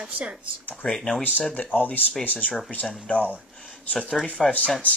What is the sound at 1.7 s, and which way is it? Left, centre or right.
Speech, left.